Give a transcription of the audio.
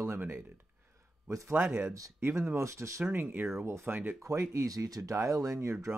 Eliminated. With Flatheads, even the most discerning ear will find it quite easy to dial in your drum.